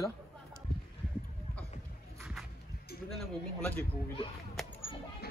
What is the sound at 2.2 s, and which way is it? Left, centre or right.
Music, centre.